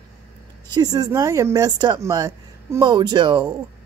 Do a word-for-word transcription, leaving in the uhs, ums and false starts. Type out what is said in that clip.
She says, now you messed up my mojo.